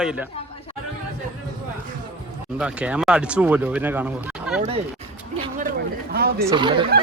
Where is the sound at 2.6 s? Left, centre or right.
Centre.